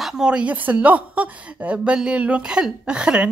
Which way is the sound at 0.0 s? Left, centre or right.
Centre.